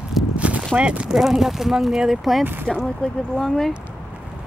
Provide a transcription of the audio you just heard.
Plants growing up among the other plants don't look like they belong there.